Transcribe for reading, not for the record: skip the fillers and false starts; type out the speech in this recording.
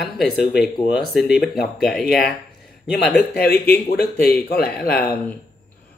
Về sự việc của Cindy Bích Ngọc kể ra. Nhưng mà Đức, theo ý kiến của Đức thì có lẽ là